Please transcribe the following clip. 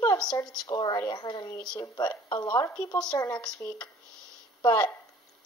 People have started school already, I heard on YouTube, but a lot of people start next week. But